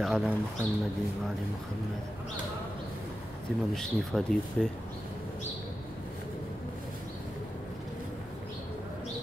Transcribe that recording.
Ala Muhammedin ve ali Muhammed. Ti manušni falipe.